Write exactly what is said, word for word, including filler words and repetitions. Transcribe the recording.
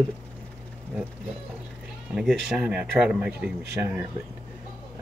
When it gets shiny, I try to make it even shinier, but.